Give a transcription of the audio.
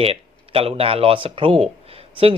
ต กรุณารอสักครู่ ซึ่ง